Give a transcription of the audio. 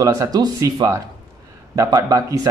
Tolak 1, sifar. Dapat baki.